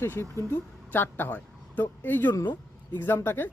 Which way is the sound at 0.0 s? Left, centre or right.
Left.